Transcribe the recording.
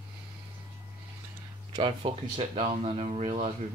Try and fucking sit down then and realise we've